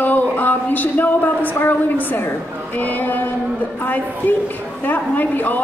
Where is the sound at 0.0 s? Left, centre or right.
Left.